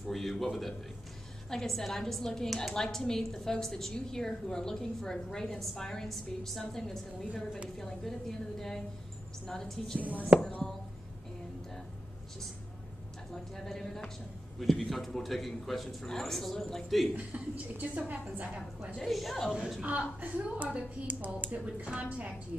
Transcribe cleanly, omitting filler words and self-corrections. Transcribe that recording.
For you, what would that be? Like I said, I'm just looking, I'd like to meet the folks that you hear who are looking for a great inspiring speech, something that's going to leave everybody feeling good at the end of the day. It's not a teaching lesson at all, and just, I'd like to have that introduction. Would you be comfortable taking questions from the audience? Absolutely. Dee? It just so happens I have a question. There you go. Imagine. Who are the people that would contact you?